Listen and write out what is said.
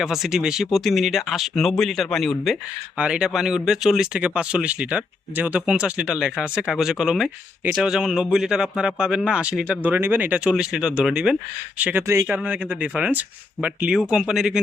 Capacity বেশি, প্রতি মিনিটে 90 লিটার পানি উঠবে, আর এটা পানি উঠবে 40 থেকে 45 লিটার, যেহেতু 50 লিটার লেখা আছে কাগজে কলমে। এটাও যেমন 90 লিটার আপনারা পাবেন না, 80 লিটার ধরে নেবেন, এটা 40 লিটার ধরে নেবেন। সেক্ষেত্রে এই কারণে কিন্তু ডিফারেন্স। বাট লিউ কোম্পানির।